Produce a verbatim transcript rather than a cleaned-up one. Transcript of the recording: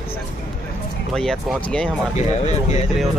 तो भाई यार पहुंच गए हैं हम आगे है, रूम देख रहे हैं। और।